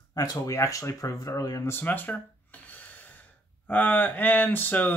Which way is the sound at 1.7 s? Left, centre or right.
Left.